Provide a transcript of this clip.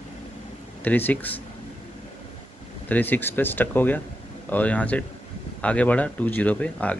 36 36 पे स्टक हो गया और यहाँ से आगे बढ़ा 20 पे आ।